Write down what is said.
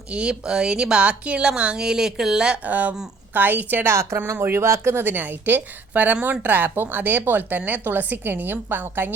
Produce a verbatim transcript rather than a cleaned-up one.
ഈ ഇനി ബാക്കിയുള്ള മാങ്ങയിലേക്കുള്ള കായ്ച്ചയുടെ ആക്രമണം ഒഴിവാക്കുന്നതിനായിട്ട് ഫെറമോൺ ട്രാപ്പും അതേപോലെ തന്നെ തുളസിക്കെണിയും കഞ്ഞി.